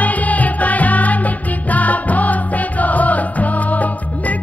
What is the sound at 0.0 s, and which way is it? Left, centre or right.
Music, left.